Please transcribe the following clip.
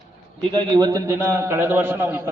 ಹೀಗಾಗಿ ಇವತ್ತಿನ ದಿನ ಕಳೆದ ವರ್ಷ ನಾವು.